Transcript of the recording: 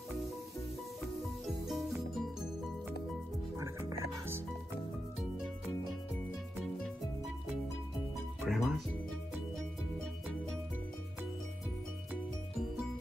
Wanna go to Grandma's? Grandma's?